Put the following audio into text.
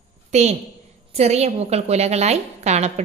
തേൻ. ചെറിയ പൂക്കൾ കുലകളായി കാണപ്പെടുന്നു.